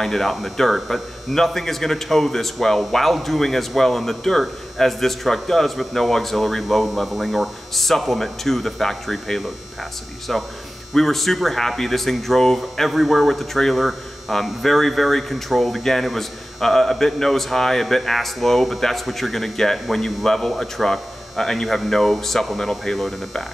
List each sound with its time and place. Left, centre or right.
0.0 s a man's voice: centre